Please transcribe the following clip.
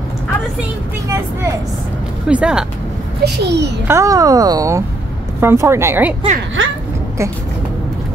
Are the same thing as this. Who's that? Fishy. Oh, from Fortnite, right? Uh-huh. Okay.